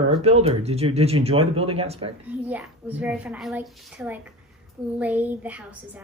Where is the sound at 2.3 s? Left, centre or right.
Centre.